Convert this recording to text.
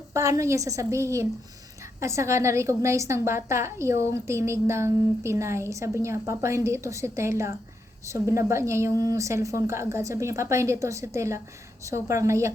Paano niya sasabihin? At saka na-recognize ng bata yung tinig ng Pinay. Sabi niya, "Papa, hindi ito si Tela." So binaba niya yung cellphone kaagad. Sabi niya, "Papa, hindi ito si Tela." So parang naiyak.